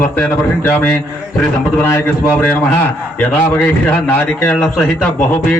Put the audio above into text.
వర్తేన ప్రశంసామి. శ్రీ సంపద్ వినాయక స్వామి నమః. యథాభగైష్య నారికేళ్ల సహిత బహుబీజ.